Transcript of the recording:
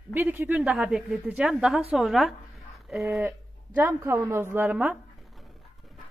1-2 gün daha bekleteceğim. Daha sonra cam kavanozlarıma.